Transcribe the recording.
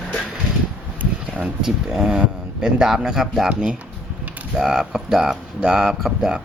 ที่เป็นดาบนะครับ ดาบนี้ ดาบครับดาบ ดาบครับดาบ